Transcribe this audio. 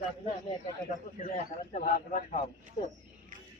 আমি একা একা যাবো, সেটা 1000 টাকা ভাড়া টাড়া খাওয়াবো, বুঝছো?